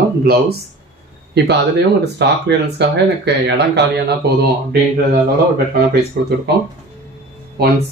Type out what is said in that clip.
Blouse. இப்போ அதுலேயும் உங்களுக்கு ஸ்டாக் கிளியரன்ஸ்க்காக எனக்கு இடம் காலியானா போதும் அப்படின்றதால ஒரு பெட்டரான ப்ரைஸ் கொடுத்துருக்கோம். ஒன்.